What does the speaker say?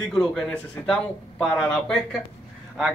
Artículo que necesitamos para la pesca.